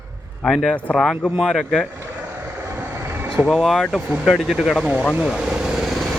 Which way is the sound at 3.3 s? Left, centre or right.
Centre.